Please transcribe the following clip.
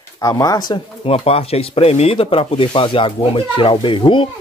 A massa, uma parte é espremida para poder fazer a goma e tirar o beiju.